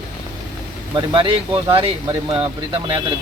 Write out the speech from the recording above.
మరి ఇంకోసారి మరి మా ప్రీతమ నేతలు.